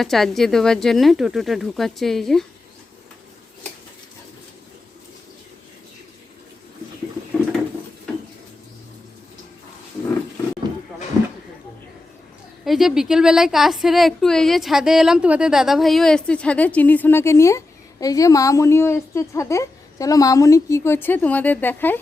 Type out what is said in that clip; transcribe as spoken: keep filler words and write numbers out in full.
চার্জে দেওয়ার জন্য টোটোটা ঢুকাচ্ছে। এই যে এই যে বিকেলবেলায় কাজ সেরে একটু এই যে ছাদে এলাম, তোমাদের দাদা ভাইও এসছে ছাদে চিনি সোনাকে নিয়ে। এই যে মামুনিও এসছে ছাদে। চলো মামুনি কি করছে তোমাদের দেখাই।